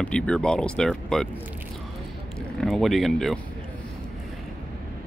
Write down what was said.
Empty beer bottles there, but you know, what are you gonna do?